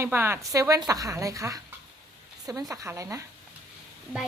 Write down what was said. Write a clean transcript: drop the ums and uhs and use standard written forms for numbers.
บาทเซเว่นสาขาอะไรคะ เซเว่นสาขาอะไรนะ ใบ